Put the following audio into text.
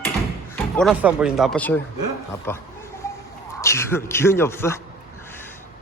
보너스 한 번인데 아빠 쳐요. 네? 아빠. 기운이 없어?